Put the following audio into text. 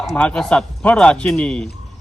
มหากษัตริย์พระราชินี